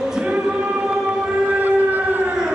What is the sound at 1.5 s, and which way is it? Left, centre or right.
Siren, right.